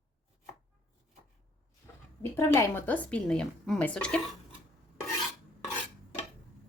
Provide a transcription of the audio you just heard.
Відправляємо до спільної мисочки.